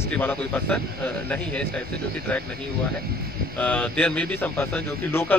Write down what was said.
History वाला कोई person नहीं है इस टाइप से जो कि ट्रैक नहीं हुआ है। There may be some person जो कि लोकल।